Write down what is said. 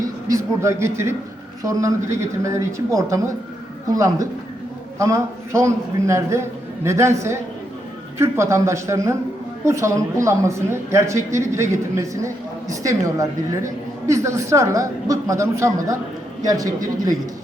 Biz burada getirip sorunlarını dile getirmeleri için bu ortamı kullandık. Ama son günlerde nedense Türk vatandaşlarının bu salonu kullanmasını, gerçekleri dile getirmesini istemiyorlar birileri. Biz de ısrarla, bıkmadan, usanmadan gerçekleri dile getireceğiz.